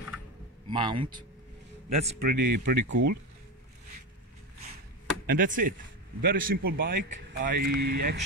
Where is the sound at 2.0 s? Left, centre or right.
Right.